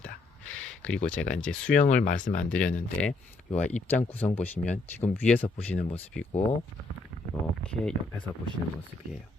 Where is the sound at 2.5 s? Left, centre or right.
Centre.